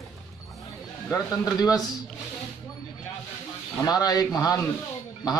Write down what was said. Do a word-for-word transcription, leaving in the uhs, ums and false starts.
गणतंत्र दिवस हमारा एक महान।